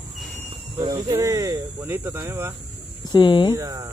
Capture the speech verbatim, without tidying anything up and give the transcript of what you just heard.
Pero sí se ve bonito también, va. Sí. Mira.